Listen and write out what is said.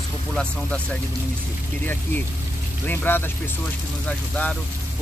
População da sede do município. Queria aqui lembrar das pessoas que nos ajudaram.